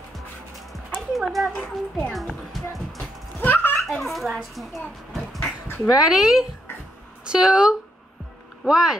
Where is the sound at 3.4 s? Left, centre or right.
Left.